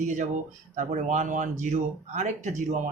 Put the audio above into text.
দিকে যাব, তারপরে 1 1 0, আরেকটা 0 আমার।